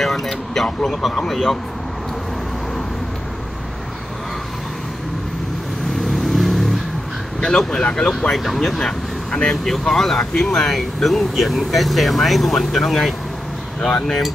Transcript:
Anh em chọt luôn cái phần ống này vô. Cái lúc này là cái lúc quan trọng nhất nè. Anh em chịu khó là kiếm ai đứng vịn cái xe máy của mình cho nó ngay. Rồi anh em.